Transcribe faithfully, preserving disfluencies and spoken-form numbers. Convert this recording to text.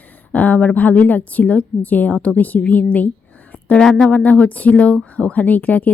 আমার ভালোই লাগছিল যে অত বেশি ভিড় নেই। তো রান্না বান্না হচ্ছিল ওখানে ইকরাকে।